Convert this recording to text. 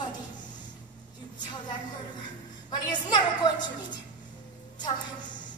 You tell that murderer Money is never going to meet him. Tell him.